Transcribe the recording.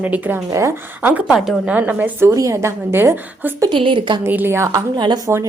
அடிக்கிறாங்க. அங்கே பார்த்தோன்னா நம்ம சூர்யா தான் வந்து ஹாஸ்பிட்டல்ல இருக்காங்க இல்லையா, அவங்களால ஃபோன்.